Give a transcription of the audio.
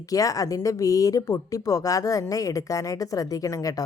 അതിന്റെ വേര് പൊട്ടിപ്പോകാതെ തന്നെ എടുക്കാനായിട്ട് ശ്രദ്ധിക്കണം കേട്ടോ.